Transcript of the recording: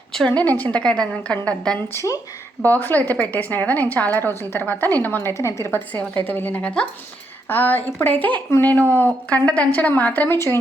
చూడండి, నేను చింతకాయ కండ దంచి బాక్స్లో అయితే పెట్టేసిన కదా. నేను చాలా రోజుల తర్వాత నిన్న మొన్న అయితే నేను తిరుపతి సేవకైతే వెళ్ళిన కదా. ఇప్పుడైతే నేను కండ దంచడం మాత్రమే.